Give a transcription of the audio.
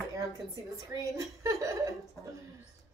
Aaron can see the screen.